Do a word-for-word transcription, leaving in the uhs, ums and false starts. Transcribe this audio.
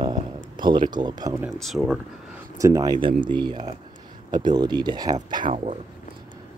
uh, political opponents or deny them the uh, ability to have power.